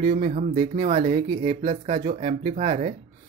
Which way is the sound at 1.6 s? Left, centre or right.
Right.